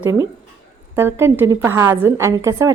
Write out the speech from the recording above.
मी. तर कंटिन्यू पहा अजून आणि कसं.